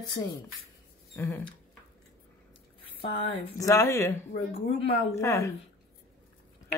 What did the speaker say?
5. Zahir. Regroup my one.